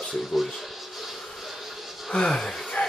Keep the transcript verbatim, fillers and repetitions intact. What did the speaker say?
Absolutely gorgeous. Ah, there we go.